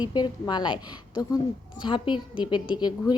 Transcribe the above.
দীপের মালায়। তখন ঝাঁপি দীপের দিকে ঘুরে।